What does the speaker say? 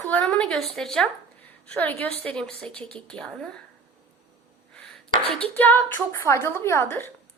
Kullanımını göstereceğim. Şöyle göstereyim size kekik yağını. Kekik yağı çok faydalı bir yağdır.